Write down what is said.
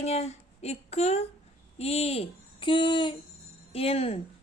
இக்கு, இ, கு, இன்.